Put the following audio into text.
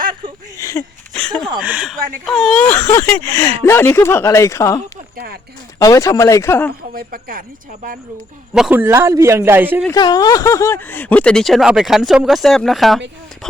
ก็หอมมันทุกวันนะคะ แล้วอันนี้คือผักอะไรคะ ผักกาดค่ะ เอาไว้ทำอะไรคะ เอาไว้ประกาศให้ชาวบ้านรู้ค่ะ ว่าคุณล้านเพียงใดใช่ไหมคะอุ๊ยแต่ดิฉันว่าเอาไปคั้นส้มก็แซ่บนะคะ ไหมคะ